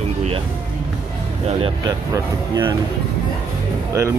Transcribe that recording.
Tunggu ya. Ya, lihat-lihat produknya nih. Realme.